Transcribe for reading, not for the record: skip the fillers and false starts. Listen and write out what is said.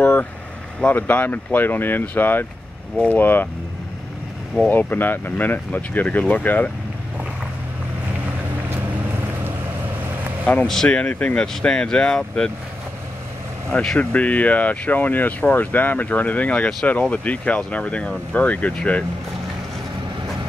A lot of diamond plate on the inside. We'll open that in a minute and let you get a good look at it. I don't see anything that stands out that I should be showing you as far as damage or anything. Like I said, all the decals and everything are in very good shape.